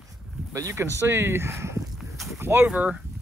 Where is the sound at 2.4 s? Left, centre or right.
Right.